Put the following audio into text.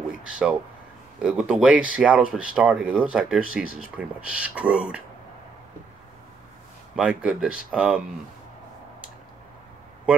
Weeks. So with the way Seattle's been starting, it looks like their season is pretty much screwed. My goodness. What